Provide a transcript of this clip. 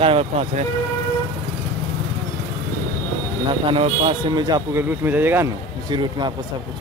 Number 5 है। नाका number 5 से मिर्जापुर के रूट में जाइएगा ना, उसी रूट में आपको सब कुछ।